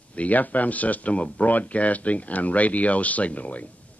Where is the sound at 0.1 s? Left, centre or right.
Left.